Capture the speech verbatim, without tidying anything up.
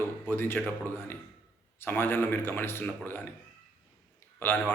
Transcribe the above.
బోధించేటప్పుడు కానీ, సమాజంలో మీరు గమనిస్తున్నప్పుడు కానీ, ఫలాని.